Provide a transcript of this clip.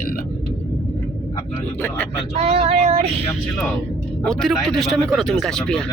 না। আপনার ইনকাম ছিল। অতিরিক্ত দুষ্টামি করো তুমি কাশপিয়া।